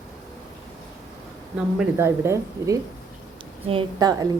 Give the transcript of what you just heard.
നമ്മളിതാ ഇവിടെ ഒരു ഏട്ട അല്ലെങ്കിൽ.